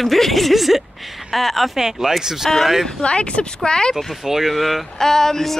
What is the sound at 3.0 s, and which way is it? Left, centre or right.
Speech, left.